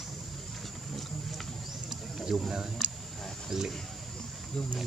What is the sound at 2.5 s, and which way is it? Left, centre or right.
Speech, centre.